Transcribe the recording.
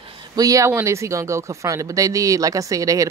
But yeah, I wonder is he gonna go confront it. But they did, like I said, they had a